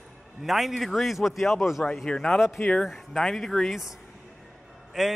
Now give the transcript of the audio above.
90 degrees with the elbows right here, not up here, 90 degrees. And